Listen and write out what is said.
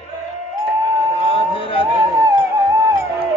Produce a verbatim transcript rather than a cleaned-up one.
Radhe Radhe.